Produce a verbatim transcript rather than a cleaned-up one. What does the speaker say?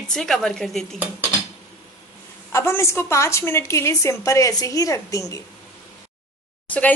से कवर कर देती हूँ। अब हम इसको पाँच मिनट के लिए सिम पर ऐसे ही रख देंगे। So guys.